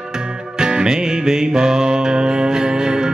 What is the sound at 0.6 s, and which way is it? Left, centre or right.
Music, centre.